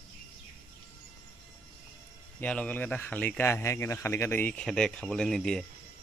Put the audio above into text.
ইয়াৰ লগে লগে এটা শালিকা আহে, কিন্তু শালিকাটো ই খেদে, খাবলৈ নিদিয়ে।